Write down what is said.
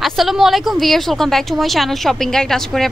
আসসালামু আলাইকুম viewers, welcome back to my channel shopping guide. আশা করি।